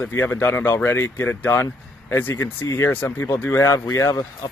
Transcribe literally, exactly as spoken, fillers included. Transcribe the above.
If you haven't done it already, get it done. As you can see here, some people do have, we have a